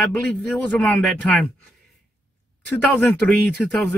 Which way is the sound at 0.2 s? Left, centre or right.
Centre.